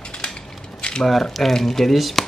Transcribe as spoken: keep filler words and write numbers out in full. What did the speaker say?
Bar end. Jadi